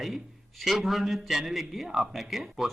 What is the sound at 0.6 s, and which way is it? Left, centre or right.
A man's voice, centre.